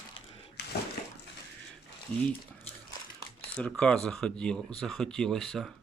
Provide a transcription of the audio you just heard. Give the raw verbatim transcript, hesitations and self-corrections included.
І сирка захотіло, захотілося.